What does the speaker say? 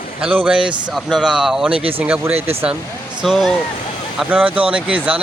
Hello guys, আপনারা অনেকেই সিঙ্গাপুরে আইতে চান। সো আপনারা হয়তো অনেকেই জানেন।